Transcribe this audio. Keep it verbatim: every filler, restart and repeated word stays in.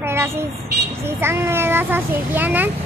Pero si, si son miedosos y vienen,